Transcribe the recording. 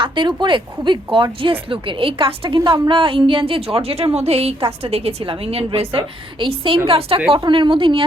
হাতের উপরে খুবই গর্জিয়াস লুকের এই কাজটা কিন্তু আমরা ইন্ডিয়ান যে জর্জেটের মধ্যে এই কাজটা দেখেছিলাম ইন্ডিয়ান ড্রেসের, এই সেম কাজটা কটনের মধ্যে নিয়ে।